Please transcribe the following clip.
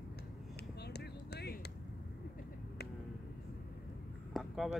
आपका।